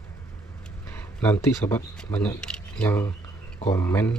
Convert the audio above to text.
Nanti sahabat banyak yang komen.